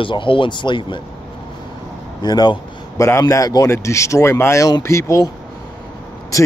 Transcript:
There's a whole enslavement, you know. But I'm not going to destroy my own people to